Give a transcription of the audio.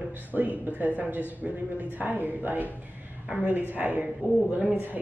To sleep because I'm just really, really tired. Like, I'm really tired. Ooh, but let me tell